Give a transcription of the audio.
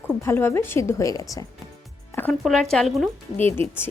খুব ভালোভাবে সিদ্ধ হয়ে গেছে। এখন পোলার চালগুলো দিয়ে দিচ্ছি।